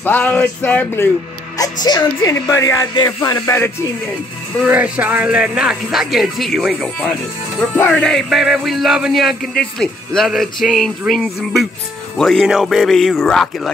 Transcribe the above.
Violets are blue. I challenge anybody out there to find a better team than Brescia Arlette and I, because I guarantee you ain't gonna find it. We're part A, baby. We loving you unconditionally. Leather chains, rings, and boots. Well, you know, baby, you rock it like